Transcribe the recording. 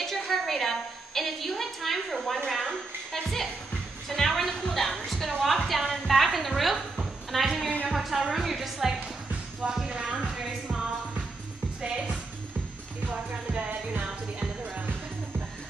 Get your heart rate up, and if you had time for one round, that's it. So now we're in the cool down. We're just going to walk down and back in the room. Imagine you're in your hotel room, you're just like walking around, very small space. You walk around the bed, you're now to the end of the room.